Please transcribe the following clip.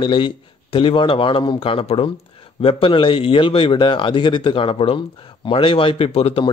நிலை தெளிவான வானமும் காணப்படும். வெப்பநிலை இயல்பை விட அதிகரித்து காணப்படும். மழை வாய்ப்பை பொறுத்த.